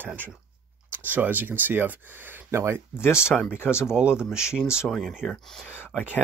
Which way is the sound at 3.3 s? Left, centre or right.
Left.